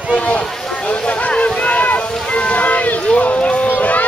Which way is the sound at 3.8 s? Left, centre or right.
Left.